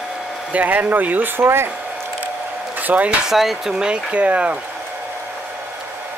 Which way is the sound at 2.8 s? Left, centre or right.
Right.